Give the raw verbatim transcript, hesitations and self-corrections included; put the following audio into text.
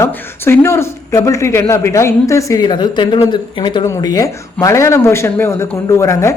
So இன்னொரு double treat என்ன அப்படின்னா, இந்த சீரியல், அதாவது தென்றலும் என்னைத் தொடும் உடைய மலையாளம் வெர்ஷனுமே வந்து கொண்டு வராங்க.